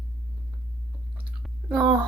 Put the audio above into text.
Oh.